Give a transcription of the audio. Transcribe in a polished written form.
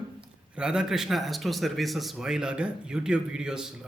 Radhakrishna astro services வாயிலாக YouTube videos.